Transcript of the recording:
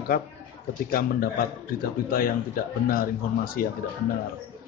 Ketika mendapat berita-berita yang tidak benar, informasi yang tidak benar.